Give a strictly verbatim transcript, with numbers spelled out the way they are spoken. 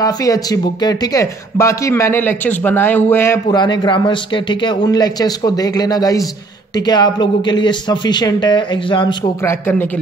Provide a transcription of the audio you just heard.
काफ़ी अच्छी बुक है, ठीक है। बाकी मैंने लेक्चर्स बनाए हुए हैं पुराने ग्रामर्स के, ठीक है, उन लेक्चर्स को देख लेना गाइज, ठीक है, आप लोगों के लिए सफिशिएंट है एग्जाम्स को क्रैक करने के लिए।